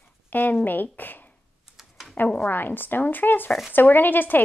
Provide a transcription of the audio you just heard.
and make a rhinestone transfer. So we're going to just take